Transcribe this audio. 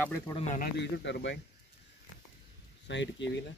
આપણે થોડા નાના જોઈશું ટર્બાઇન 60 કેવીના.